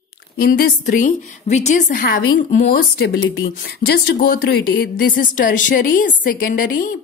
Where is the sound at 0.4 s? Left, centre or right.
Left.